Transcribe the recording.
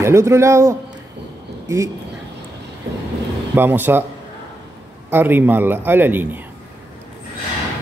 Al otro lado y vamos a arrimarla a la línea.